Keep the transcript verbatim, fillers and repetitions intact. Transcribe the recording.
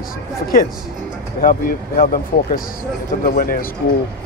For kids, to help you help them focus in terms of when they're in school.